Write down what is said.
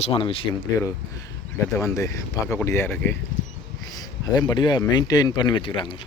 சந்தோஷமான விஷயம். இப்படி ஒரு இடத்த வந்து பார்க்கக்கூடியதாக இருக்குது. அதே படியாக மெயின்டைன் பண்ணி வச்சுக்கிறாங்க.